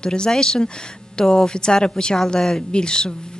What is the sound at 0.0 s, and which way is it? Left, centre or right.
A woman's voice, centre.